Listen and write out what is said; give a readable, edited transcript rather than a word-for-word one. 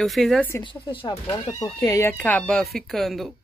Eu fiz assim, deixa eu fechar a porta, porque aí acaba ficando.